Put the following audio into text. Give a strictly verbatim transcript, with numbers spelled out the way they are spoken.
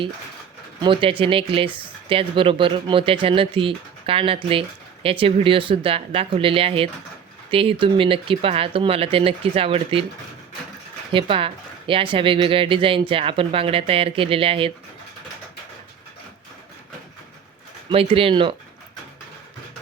मोत्याचे नेकलेस, त्याचबरोबर मोत्याच्या नथी, कानातले याचे व्हिडिओसुद्धा दाखवलेले आहेत, तेही तुम्ही नक्की पहा, तुम्हाला ते नक्कीच आवडतील. हे पहा, या अशा वेगवेगळ्या डिझाईनच्या आपण बांगड्या तयार केलेल्या आहेत. मैत्रिणींनो.